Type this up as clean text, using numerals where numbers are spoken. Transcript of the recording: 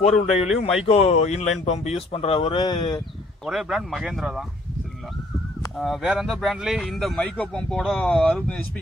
4 wheel டிரைவ்லையும் மைக்கோ inline pump use பண்ணுற ஒரே brand Mahindra தான், சரிங்களா? வேற எந்த பிராண்ட்லேயும் இந்த மைக்கோ பம்போட 60 HP.